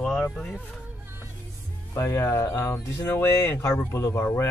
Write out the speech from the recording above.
I believe. But yeah, Disney Way and Harbor Boulevard. We're